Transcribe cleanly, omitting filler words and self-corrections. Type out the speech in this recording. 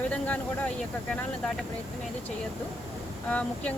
విధంగాను కూడా ఈ యొక్క కెనాల్ని దాటే ప్రయత్నం ఏది చేయొద్దు. ముఖ్యంగా.